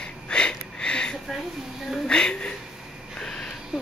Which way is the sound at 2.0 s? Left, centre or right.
Centre.